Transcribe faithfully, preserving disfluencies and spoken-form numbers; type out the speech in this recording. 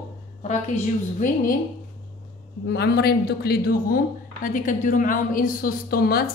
راه كيجيو زوينين معمرين بدوك les durum. هادي كديروا معاهم une sauce tomate.